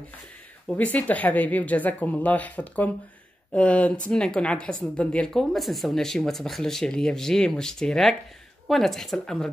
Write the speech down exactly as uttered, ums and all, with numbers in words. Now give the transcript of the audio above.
و besito حبايبي، وجزاكم الله ويحفظكم. أه نتمنى نكون عند حسن الظن ديالكم. ما تنسوناش وما تبخلوش عليا ب j'aime واشتراك، وأنا تحت الأمر.